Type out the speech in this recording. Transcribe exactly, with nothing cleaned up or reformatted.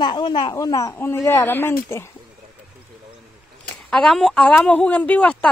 Una, una, una idea a la mente. Hagamos, hagamos un en vivo hasta